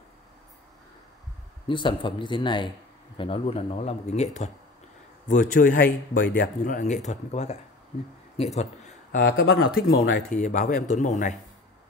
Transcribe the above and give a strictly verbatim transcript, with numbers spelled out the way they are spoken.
Những sản phẩm như thế này phải nói luôn là nó là một cái nghệ thuật, vừa chơi hay bày đẹp nhưng nó là nghệ thuật các bác ạ. Nghệ thuật. À, các bác nào thích màu này thì báo với em Tuấn màu này.